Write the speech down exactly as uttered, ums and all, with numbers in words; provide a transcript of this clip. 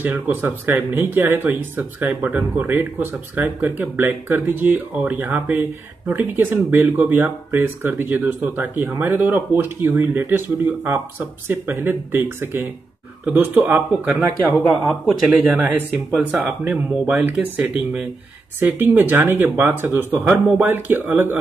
Channel को subscribe नहीं किया है तो इस सब्सक्राइब बटन को रेड को सब्सक्राइब करके ब्लैक कर दीजिए और यहाँ पे नोटिफिकेशन बेल को भी आप प्रेस कर दीजिए दोस्तों, ताकि हमारे द्वारा पोस्ट की हुई लेटेस्ट वीडियो आप सबसे पहले देख सकें। तो दोस्तों आपको करना क्या होगा, आपको चले जाना है सिंपल सा अपने मोबाइल के सेटिंग में। सेटिंग में जाने के बाद से दोस्तों हर मोबाइल की अलग